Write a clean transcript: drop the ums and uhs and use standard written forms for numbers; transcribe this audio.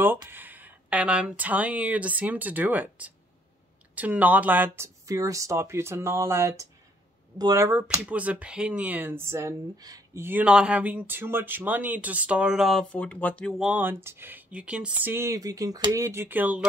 And I'm telling you the same to do it. To not let fear stop you, to not let whatever people's opinions and you not having too much money to start off with what you want. You can save, you can create, you can learn.